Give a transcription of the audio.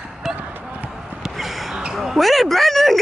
Where did Brandon